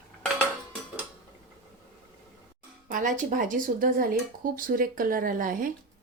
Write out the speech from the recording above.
पालाची भाजीसुद्धा झाली, खूप सुरेख कलर आला आहे.